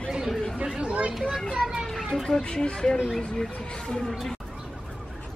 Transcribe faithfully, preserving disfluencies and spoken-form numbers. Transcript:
Тут вообще серый везде.